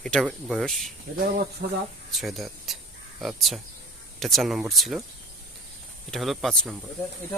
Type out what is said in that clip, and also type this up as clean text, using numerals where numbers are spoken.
এটা বয়স? এটা আবার 6 দাঁত। 6 দাঁত। আচ্ছা, এটা 4 নম্বর ছিল, এটা হলো 5 নম্বর। এটা।